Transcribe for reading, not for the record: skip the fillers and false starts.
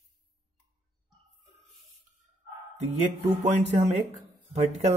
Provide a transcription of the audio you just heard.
तो ये 2 पॉइंट से हम एक वर्टिकल